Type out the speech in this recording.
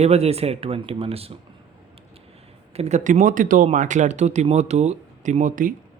చేసేటువంటి మనసు. కనుక తిమోతితో మాట్లాడుతూ, తిమోతి,